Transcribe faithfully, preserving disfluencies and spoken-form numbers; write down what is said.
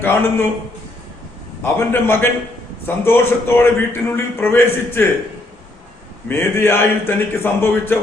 കാണുന്നു. അവന്റെ മകൻ സന്തോഷത്തോടെ വീട്ടിനുള്ളിൽ പ്രവേശിച്ച് മേദിയായിൽ തനിക്ക് സംഭവിച്ച.